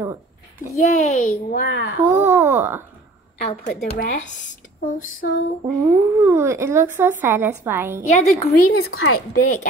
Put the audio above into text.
Yay, wow. Cool. I'll put the rest also. Ooh, it looks so satisfying. Yeah, the green is quite big.